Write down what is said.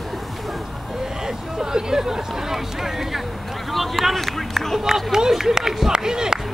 Come on, boys, you might fuck in it.